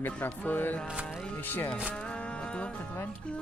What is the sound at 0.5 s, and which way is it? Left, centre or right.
Music, left.